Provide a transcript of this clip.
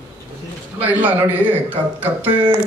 ಇಲ್ಲ ಇಲ್ಲ, ನೋಡಿ, ಕತ್ತೆ.